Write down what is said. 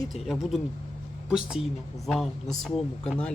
Я буду постійно вам на своєму каналі.